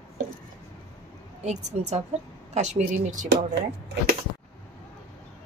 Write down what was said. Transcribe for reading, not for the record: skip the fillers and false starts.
1 चमचाभर काश्मीरी मिरची पावडर आहे.